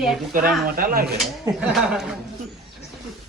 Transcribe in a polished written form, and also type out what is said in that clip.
મોટું કરવા મોટા લાગે.